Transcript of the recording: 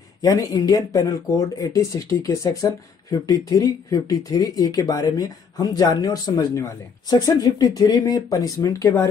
यानी Indian penal code 1860 के section 53, 53A के बारे में हम जानने और समझने वाले हैं। सेक्शन 53 में पनिशमेंट के बारे